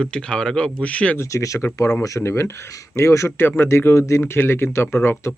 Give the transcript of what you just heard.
ওষুধটি খাওয়ার আগে অবশ্যই একজন চিকিৎসকের পরামর্শ নেবেন। এই ওষুধটি আপনার দীর্ঘদিন খেলে কিন্তু আপনার রক্ত